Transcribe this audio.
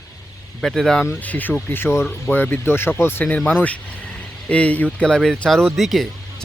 Veteran, শিশু, কিশোর, বয়োবৃদ্ধ সকল শ্রেণীর মানুষ এই ইউথ ক্লাবের চারোদিকে।